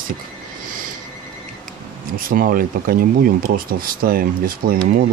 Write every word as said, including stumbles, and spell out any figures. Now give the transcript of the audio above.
Устанавливать пока не будем, просто вставим дисплейный модуль.